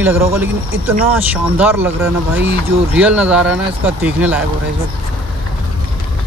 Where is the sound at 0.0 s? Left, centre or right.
Centre.